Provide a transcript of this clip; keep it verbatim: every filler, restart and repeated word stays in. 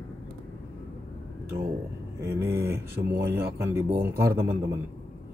Tuh, ini semuanya akan dibongkar teman-teman.